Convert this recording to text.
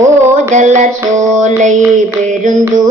போதலர் சோலை பெருந்து.